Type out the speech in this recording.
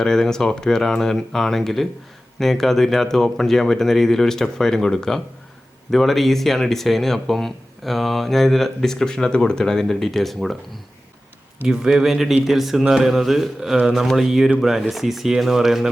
ഏതെങ്കിലും സോഫ്റ്റ്വെയർ ആണെങ്കിൽ നിങ്ങൾക്ക് അതിന്റെ അകത്ത് ഓപ്പൺ ചെയ്യാൻ പറ്റുന്ന രീതിയിൽ ഒരു സ്റ്റെപ്പ് ഫയലും കൊടുക്കുക. ഇത് വളരെ ഈസിയാണ് ഡിസൈൻ. അപ്പം ഞാൻ ഇത് ഡിസ്ക്രിപ്ഷനകത്ത് കൊടുത്തിടാം ഇതിന്റെ ഡീറ്റെയിൽസും കൂടെ. ഗിവ് അവേന്റെ ഡീറ്റെയിൽസ് എന്ന് പറയുന്നത് നമ്മൾ ഈ ഒരു ബ്രാൻഡ് CCA എന്ന് പറയുന്ന